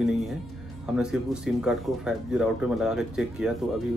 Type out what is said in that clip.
नहीं है। हमने सिर्फ उस सिम कार्ड को 5G router में लगा के चेक किया तो अभी।